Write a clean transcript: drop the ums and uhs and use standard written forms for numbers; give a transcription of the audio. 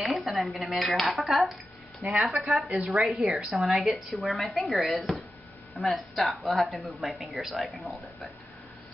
And I'm going to measure half a cup. Now half a cup is right here, so when I get to where my finger is, I'm going to stop. We'll have to move my finger so I can hold it, but.